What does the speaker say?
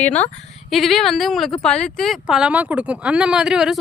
ஏன்னா இதுவே வந்து உங்களுக்கு பழுத்து பழமாக கொடுக்கும். அந்த மாதிரி ஒரு.